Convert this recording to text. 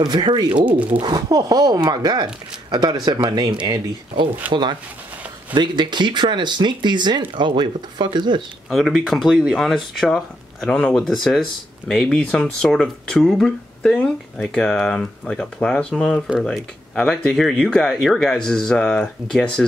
Very, oh my god. I thought it said my name, Andy. Oh, hold on. They keep trying to sneak these in. Oh, wait, what the fuck is this? I'm gonna be completely honest with y'all. I don't know what this is. Maybe some sort of tube thing? Like a plasma for like... I'd like to hear your guys' guesses.